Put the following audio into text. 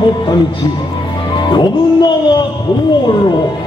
った道、信長功労。